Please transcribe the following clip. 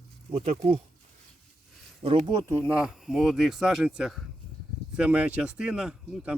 Отаку роботу на молодих саджанцях. Це моя частина, ну там.